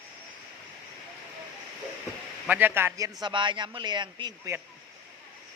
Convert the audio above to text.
บรรยากาศเย็นสบายยามมื้อแลง ปิ้งเป็ด